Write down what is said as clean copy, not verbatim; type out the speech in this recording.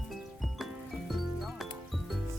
เขียวหั่นล่ะ